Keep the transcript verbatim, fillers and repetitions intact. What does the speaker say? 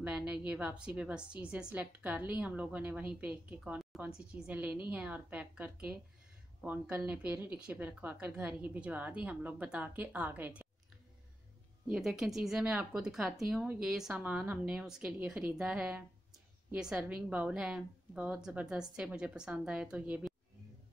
मैंने ये वापसी पे बस चीज़ें सेलेक्ट कर ली हम लोगों ने वहीं पे कि कौन कौन सी चीज़ें लेनी हैं, और पैक करके वो अंकल ने फिर रिक्शे पे रखवा कर घर ही भिजवा दी। हम लोग बता के आ गए थे। ये देखें चीज़ें मैं आपको दिखाती हूँ। ये सामान हमने उसके लिए ख़रीदा है। ये सर्विंग बाउल है, बहुत ज़बरदस्त है, मुझे पसंद आए तो ये भी।